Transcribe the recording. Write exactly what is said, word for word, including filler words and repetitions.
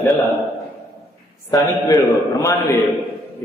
आपल्याला स्थानिक वेळ व प्रमाण वेळ.